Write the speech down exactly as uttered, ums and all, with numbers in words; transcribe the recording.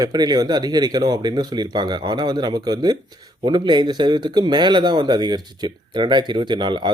வெப்பநிலை வந்து அதிகரிக்கணும் அப்படின்னு சொல்லியிருப்பாங்க. ஆனால் வந்து நமக்கு வந்து ஒன்று புள்ளி ஐந்து சதவீதத்துக்கு மேலே தான் வந்து அதிகரிச்சிச்சு ரெண்டாயிரத்தி இருபத்தி நாலு.